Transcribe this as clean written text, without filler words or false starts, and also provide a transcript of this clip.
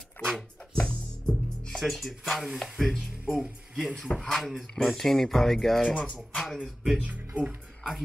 Ooh. She said she a thought in this bitch. Ooh, getting too hot in this bitch. Martini probably got it. She wants some pot in this bitch. Ooh, I keep.